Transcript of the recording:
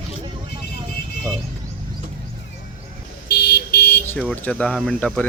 शेवटच्या 10 मिनिटापर्यंत.